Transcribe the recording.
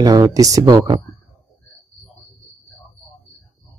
เรา disable ครับ